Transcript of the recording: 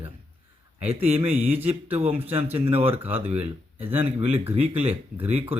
అయితే ఈమె ఈజిప్ట్ వంశానికి చెందినవారు కాదు వీళ్ళు. నిజానికి వీళ్ళు గ్రీకులే, గ్రీకు.